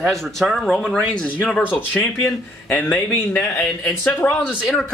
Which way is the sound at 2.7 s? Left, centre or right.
Left.